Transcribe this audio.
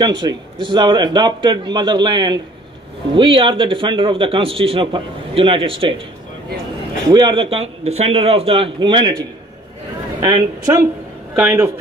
Country. This is our adopted motherland. We are the defender of the Constitution of the United States. We are the defender of the humanity. And Trump kind of